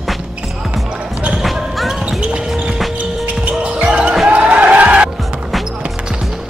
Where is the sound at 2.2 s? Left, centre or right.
Centre.